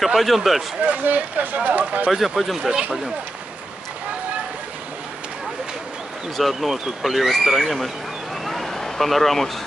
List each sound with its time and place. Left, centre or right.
0.0 s speech: centre
1.0 s speech: right
2.0 s speech: centre
6.3 s speech: centre
8.5 s a sound: centre